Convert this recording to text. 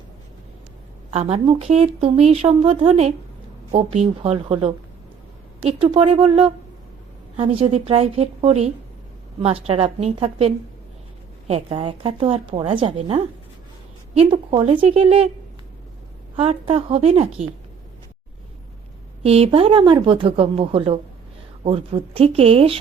আমার মুখে তুমি সম্বোধনে ও বিহ্বল হলো। একটু পরে বলল, আমি যদি প্রাইভেট পড়ি মাস্টার আপনিই থাকবেন, একা একা তো আর পড়া যাবে না। কিন্তু কলেজে গেলে আর তা হবে নাকি? এবার আমার বোধগম্য হলো ওর বুদ্ধিকে।